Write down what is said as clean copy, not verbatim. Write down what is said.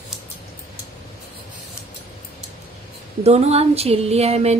दोनों आम छील लिया है मैंने।